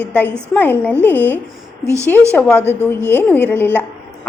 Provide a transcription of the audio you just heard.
ಇಸ್ಮಾಯಿಲ್ನಲ್ಲಿ ವಿಶೇಷವಾದುದು ಏನೂ ಇರಲಿಲ್ಲ.